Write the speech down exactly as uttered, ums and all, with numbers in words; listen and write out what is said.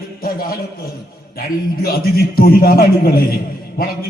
കാലത്ത് രണ്ട് അതിഥി തൊഴിലാളികളെ വളർന്നു.